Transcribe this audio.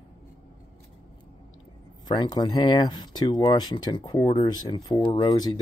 Franklin half, 2 Washington quarters, and 4 Rosie.